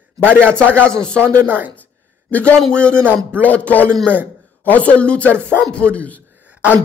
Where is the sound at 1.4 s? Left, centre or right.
Right.